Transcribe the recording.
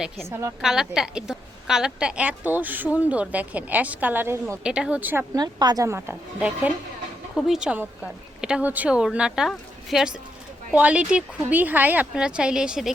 দেখেন কালারটা এত সুন্দর, দেখেন অ্যাশ কালারের মধ্যে। এটা হচ্ছে আপনার পাজামাটা, দেখেন খুবই চমৎকার। এটা হচ্ছে ওড়নাটা। ফিয়ার্স কোয়ালিটি খুবই হাই, আপনারা চাইলে এসে।